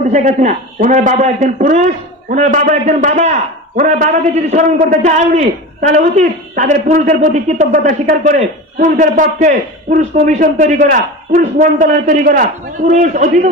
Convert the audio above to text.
শেখ হাসিনা, ওনার বাবা একজন পুরুষ, ওনার বাবা একজন বাবা। ওনার বাবাকে যদি স্মরণ করতে চায় উনি, তাহলে উচিত তাদের পুরুষদের প্রতি কৃতজ্ঞতা স্বীকার করে পুরুষদের পক্ষে পুরুষ কমিশন তৈরি করা, পুরুষ মন্ত্রণালয় তৈরি করা, পুরুষ অধিদপ্তর।